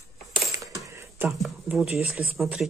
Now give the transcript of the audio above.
Так, вот если смотреть.